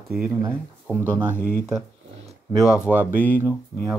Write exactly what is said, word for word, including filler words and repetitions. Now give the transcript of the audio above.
Né? Como Dona Rita, meu avô Abílio, minha